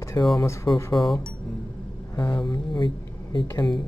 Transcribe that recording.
To almost full flow. We can.